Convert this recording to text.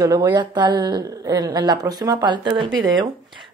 Yo le voy a estar en la próxima parte del video.